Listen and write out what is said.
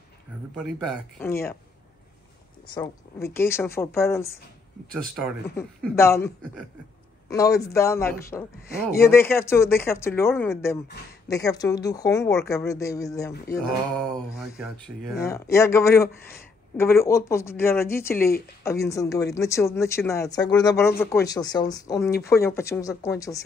Everybody back. Yeah. So vacation for parents Just started. Done. Now it's done, actually. Yeah, Oh, well. They have to learn with them. They have to do homework every day with them. Oh, I got you. Yeah. Yeah. Я говорю, отпуск для родителей, а Винсент говорит, начинается. Я говорю, наоборот, закончился. Он не понял, почему закончился.